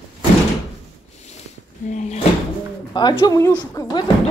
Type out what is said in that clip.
А что, мы Нюшу в этот